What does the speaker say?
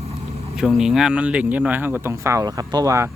ช่วงนี้งานมันเร่งจักหน่อยเราก็ต้องฟ้าวแล้วครับ เพราะว่า